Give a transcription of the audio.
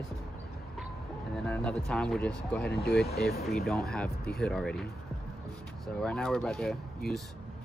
And then another time we'll just go ahead and do it if we don't have the hood already. So right now we're about to use